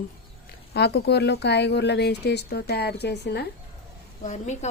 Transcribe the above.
ఆకుకూరలు కాయగూరల వేస్టేజ్తో తయారు చేసిన వర్మీ.